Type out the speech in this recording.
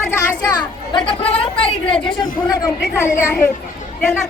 माझ्या आशा गटप्रवर्तक ग्रॅज्युएशन पूर्ण कंप्लीट झालेले आहेत. त्यांना.